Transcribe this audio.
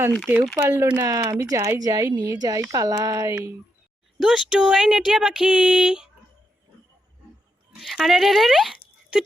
আনতেও পারলো না। আমি যাই যাই, নিয়ে যাই, পালাই। দুষ্টু, এই নেটিয়া পাখি। আরে রে রে রে, তুই।